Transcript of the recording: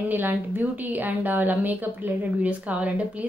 ఇలాంటి beauty and ఇలా makeup related videos కావాలంటే ప్లీజ్.